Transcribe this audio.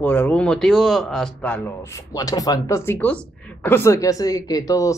Por algún motivo hasta los Cuatro Fantásticos, cosa que hace que todos